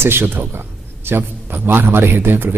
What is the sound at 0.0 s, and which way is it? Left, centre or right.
A man's voice, right.